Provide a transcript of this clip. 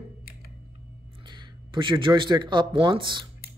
Push your joystick up once.